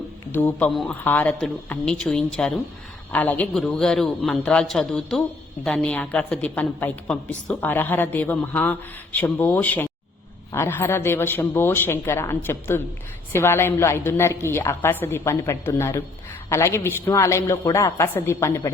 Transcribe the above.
ధూపము, హారతులు అన్నీ చూయించారు. అలాగే గురువుగారు మంత్రాలు చదువుతూ దాన్ని ఆకాశ దీపాన్ని పైకి పంపిస్తూ హరహర దేవ మహా శంభో హరహర దేవ శంభో శంకర అని చెప్తూ శివాలయంలో 5:30కి ఆకాశ దీపాన్ని పెడుతున్నారు. అలాగే విష్ణు ఆలయంలో కూడా ఆకాశ దీపాన్ని పెడుతున్నారు.